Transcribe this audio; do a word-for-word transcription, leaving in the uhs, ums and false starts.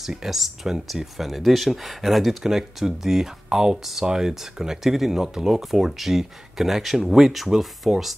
S twenty Fan Edition, and I did connect to the outside connectivity, not the local four G connection, which will force